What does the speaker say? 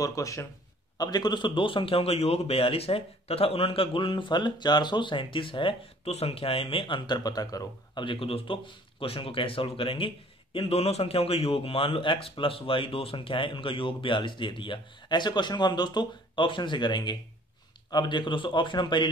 और क्वेश्चन। अब देखो दोस्तों, दो संख्याओं का योग 42 है तथा उनका गुणनफल 437 है, तो संख्याएं में अंतर पता करो। अब देखो दोस्तों क्वेश्चन को कैसे सॉल्व करेंगे। इन दोनों संख्याओं का योग मान लो x plus Y दो संख्याएं, उनका योग 42 दे दिया। ऐसे क्वेश्चन को हम दोस्तों ऑप्शन से करेंगे। अब देखो दोस्तों ऑप्शन हम पहले।